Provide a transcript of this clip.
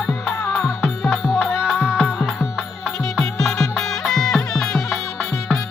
போறேன்.